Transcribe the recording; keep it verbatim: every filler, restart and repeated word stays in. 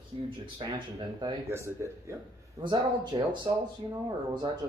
Huge expansion, didn't they? Yes, they did. Yep. Was that all jail cells, you know, or was that just